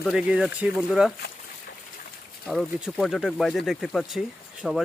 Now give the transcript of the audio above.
এগিয়ে যাচ্ছি বন্ধুরা, আরও কিছু পর্যটক বাইরে দেখতে পাচ্ছি। সবার।